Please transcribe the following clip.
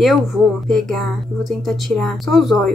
Eu vou pegar, eu vou tentar tirar só os olhos.